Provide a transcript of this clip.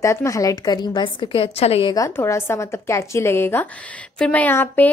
है तो मैं हाईलाइट कर रही हूँ बस, क्योंकि अच्छा लगेगा थोड़ा सा, मतलब कैची लगेगा। फिर मैं यहाँ पे।